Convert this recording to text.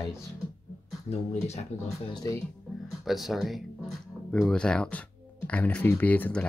Normally this happens on Thursday, but sorry, we was out having a few beers at the